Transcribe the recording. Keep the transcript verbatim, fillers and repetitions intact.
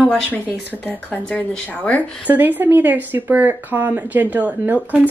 I wash my face with the cleanser in the shower. So they sent me their Super Calm Gentle Milk Cleanser.